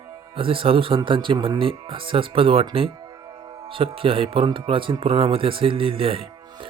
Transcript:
असे साधू संतांचे म्हणणे हास्यास्पद वाटणे शक्य आहे, परंतु प्राचीन पुराणामध्ये असे लिहिले आहे.